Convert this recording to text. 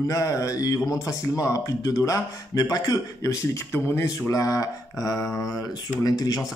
Luna, il remonte facilement à plus de 2 dollars, mais pas que. Il y a aussi les crypto-monnaies sur l'intelligence.